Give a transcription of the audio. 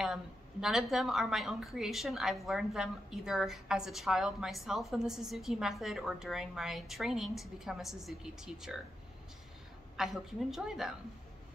None of them are my own creation. I've learned them either as a child myself in the Suzuki method or during my training to become a Suzuki teacher. I hope you enjoy them.